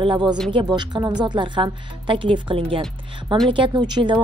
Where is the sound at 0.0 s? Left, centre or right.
Centre.